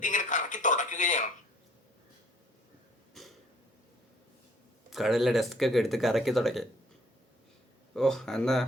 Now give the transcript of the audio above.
ഇങ്ങനെ കറക്കി തുടക്കുകയാണ്. കടലിലെ ഡെസ്കൊക്കെ എടുത്ത് കറക്കി തുടക്കി. ഓ, എന്നാ.